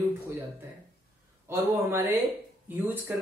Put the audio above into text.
हो जाता है और वो हमारे यूज करने।